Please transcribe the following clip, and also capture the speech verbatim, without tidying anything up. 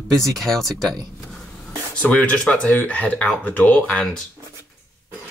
Busy, chaotic day. So we were just about to head out the door and